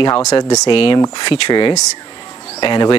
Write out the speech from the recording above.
Houses the same features and with